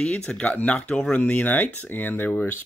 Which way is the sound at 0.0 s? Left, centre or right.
Left.